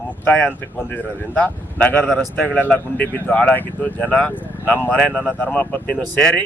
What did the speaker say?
ಮುಕ್ತಾಯ ಹಂತಕ್ಕೆ ಬಂದಿರೋದ್ರಿಂದ ನಗರದ ರಸ್ತೆಗಳೆಲ್ಲ ಗುಂಡಿ ಬಿದ್ದು ಹಾಳಾಗಿದ್ದು, ಜನ ನಮ್ಮ ಮನೆ ನನ್ನ ಧರ್ಮಪತ್ನಿನೂ ಸೇರಿ.